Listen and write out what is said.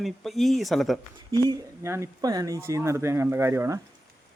ഇപ്പം ഈ സ്ഥലത്ത് ഞാൻ ഈ ചെയ്യുന്നിടത്ത് ഞാൻ കണ്ട കാര്യമാണ്.